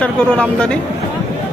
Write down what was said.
গরুর আমদানি।